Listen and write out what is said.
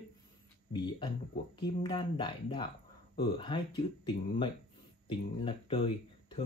Bí ẩn của Kim Đan Đại Đạo ở hai chữ tính mệnh, tính là trời.